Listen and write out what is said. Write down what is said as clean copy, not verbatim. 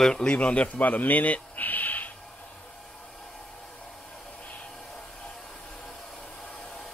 Leave it on there for about a minute.